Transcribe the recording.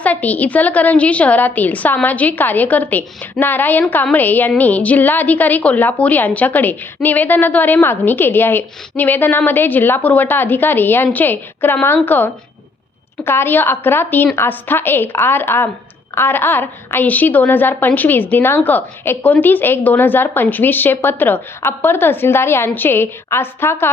साठी इचलकरंजी शहरातील सामाजिक कार्यकर्ते नारायण कांबळे यांनी जिल्हाधिकारी कोल्हापूर यांच्याकडे निवेदनाद्वारे मागणी केली आहे. निवेदनामध्ये जिल्हा पुरवठा अधिकारी यांचे क्रमांक कार्य 11 3 आस्था 1 RR 80 2025 दिनांक 29/1/2025चे पत्र अप्पर तहसीलदार यांचे आस्था.